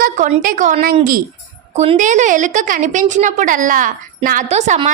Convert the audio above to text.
కొంటె కోనంగి. కుందేలు ఎలుక కనిపించినప్పుడల్లా నాతో.